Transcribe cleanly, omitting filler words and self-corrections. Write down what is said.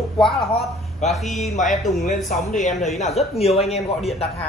Quá là hot. Và khi mà em Tùng lên sóng thì em thấy là rất nhiều anh em gọi điện đặt hàng.